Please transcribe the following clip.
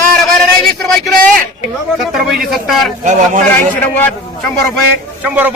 नाही, 20 रुपये किलो आहे. 70 रुपये, 70, 70, 80, 90, 100 रुपये, 100 रुपये.